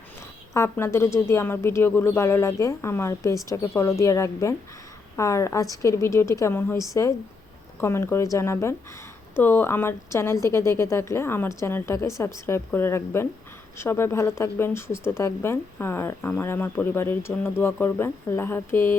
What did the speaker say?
আপনাদেরও যদি আমার ভিডিওগুলো ভালো লাগে আমার পেজটাকে ফলো দিয়ে রাখবেন। আর আজকের ভিডিওটি কেমন হয়েছে কমেন্ট করে জানাবেন। তো আমার চ্যানেল থেকে দেখে থাকলে আমার চ্যানেলটাকে সাবস্ক্রাইব করে রাখবেন। সবাই ভালো থাকবেন, সুস্থ থাকবেন, আর আমার পরিবারের জন্য দোয়া করবেন। আল্লাহ হাফেজ।